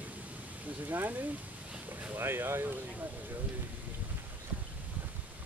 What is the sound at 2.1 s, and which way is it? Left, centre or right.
Speech, right.